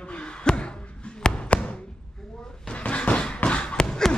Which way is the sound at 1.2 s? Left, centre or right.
Left.